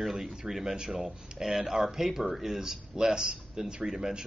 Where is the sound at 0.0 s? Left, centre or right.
Centre.